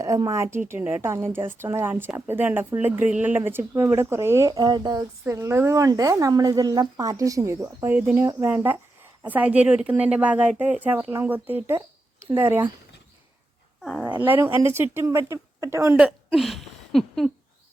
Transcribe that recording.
മാറ്റിയിട്ടുണ്ട് കേട്ടോ. ഞാൻ ജസ്റ്റ് ഒന്ന് കാണിച്ചു. അപ്പോൾ ഇത് കണ്ടോ, ഫുള്ള് ഗ്രില്ലെല്ലാം വെച്ച് ഇപ്പോൾ ഇവിടെ കുറേ ഡോഗ്സ് ഉള്ളത് കൊണ്ട് നമ്മളിതെല്ലാം പാർട്ടീഷൻ ചെയ്തു. അപ്പോൾ ഇതിന് വേണ്ട സാഹചര്യം ഒരുക്കുന്നതിന്റെ ഭാഗമായിട്ട് ചവറെല്ലാം കൊത്തിയിട്ട് എന്താ പറയുക, എല്ലാവരും എന്റെ ചുറ്റും പറ്റും ഉണ്ട്.